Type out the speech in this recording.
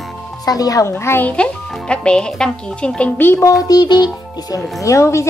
Sally Hồng hay thế. Các bé hãy đăng ký trên kênh Bibo TV để xem được nhiều video.